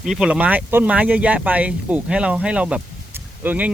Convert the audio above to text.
มีผลไม้ต้นไม้เยอะแยะไปปลูกให้เราแบบ เออ